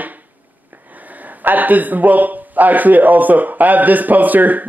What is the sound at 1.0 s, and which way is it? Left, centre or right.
Speech, right.